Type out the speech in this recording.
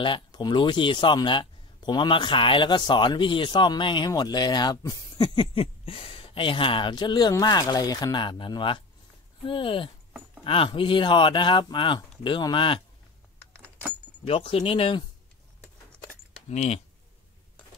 แล้วผมรู้วิธีซ่อมแล้ว ผมเอามาขายแล้วก็สอนวิธีซ่อมแม่งให้หมดเลยนะครับ ไอ้ห่าจะเรื่องมากอะไรขนาดนั้นวะ เออ อ้าววิธีถอดนะครับอ้าวดึงออกมา ยกขึ้นนิดนึง นี่